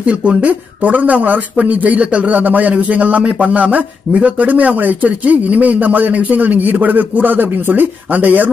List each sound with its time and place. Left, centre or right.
0.0 s speech: right